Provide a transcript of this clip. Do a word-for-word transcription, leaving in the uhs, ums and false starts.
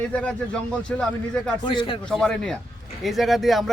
এই জায়গার যে জঙ্গল ছিল আমি নিজে কাটছি সবারে নিয়ে। এই জায়গা দিয়ে আমরা।